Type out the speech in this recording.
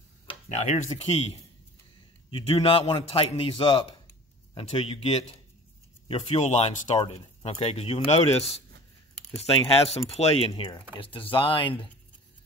Now here's the key. You do not want to tighten these up until you get your fuel line started, okay? Because you'll notice this thing has some play in here. It's designed